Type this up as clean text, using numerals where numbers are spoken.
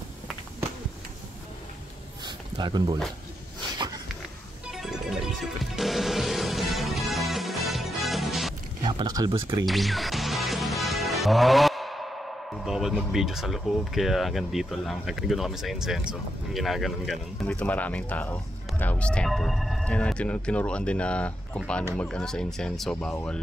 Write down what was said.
Dragon Ball. Hindi ko naisip eh. Kaya pala kalbo si Krillin. Bawal mag-video sa loob, kaya hanggang dito lang. Nagano kami sa insenso. Ginaganon-ganon. Dito maraming tao. Taoist Temple. Yan ang tinuruan din na kung paano mag-ano sa insenso, bawal.